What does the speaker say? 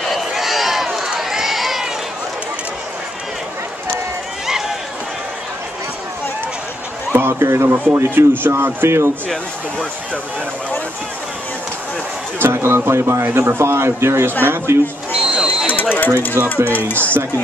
Ball carrier number 42, Sean Fields. Yeah, this is the worst it's ever been in my life. Tackle on play by number 5, Darius Matthews. No, it's too late. Brings up a second.